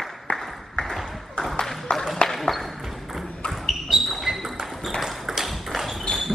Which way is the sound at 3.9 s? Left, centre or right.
Centre.